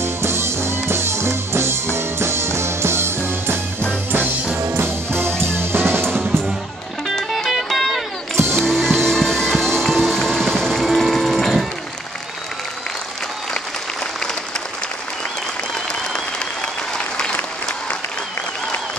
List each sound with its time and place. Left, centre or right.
0.0 s music: right
4.6 s music: right
7.2 s music: centre